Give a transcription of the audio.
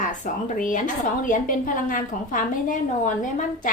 สองเหรียญสองเหรียญเป็นพลังงานของความไม่แน่นอนไม่มั่นใจ